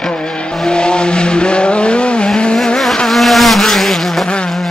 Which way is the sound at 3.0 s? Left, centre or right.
Centre.